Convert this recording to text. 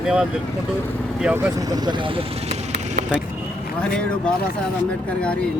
ధన్యవాదాలు తెలుపుకుంటూ ఈ అవకాశం ఇచ్చిన ధన్యవాదాలు. మహనీయుడు బాబాసాహెబ్ అంబేద్కర్ గారి.